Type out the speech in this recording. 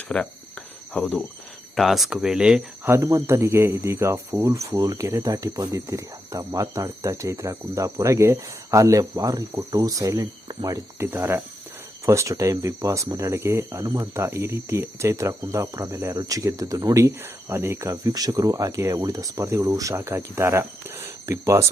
ಹೌದು, ಟಾಸ್ಕ್ ವೇಳೆ ಹನುಮಂತನಿಗೆ ಇದೀಗ ಫೂಲ್ ಫೂಲ್ ಗೆರೆ ದಾಟಿ ಬಂದಿದ್ದೀರಿ ಅಂತ ಮಾತನಾಡ್ತಾ ಚೈತ್ರ ಕುಂದಾಪುರಗೆ ಅಲ್ಲೇ ವಾರ್ನಿಂಗ್ ಕೊಟ್ಟು ಸೈಲೆಂಟ್ ಮಾಡಿಬಿಟ್ಟಿದ್ದಾರೆ. First time big boss ಮನೆಯೊಳಗೆ ಹನುಮಂತ ಈ ರೀತಿ ಚೈತ್ರ ಕುಂದಾಪುರ ಮೇಲೆ ರೊಚ್ಚಿಗೆದ್ದದ್ದು ನೋಡಿ ಅನೇಕ ವೀಕ್ಷಕರು ಹಾಗೆ ಉಳಿದ ಸ್ಪರ್ಧಿಗಳು ಶಾಕ್ ಆಗಿದ್ದಾರೆ. Big boss.